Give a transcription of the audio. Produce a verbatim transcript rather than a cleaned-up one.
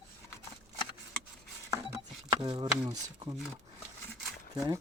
Так, тільки переверну, секунду. Так.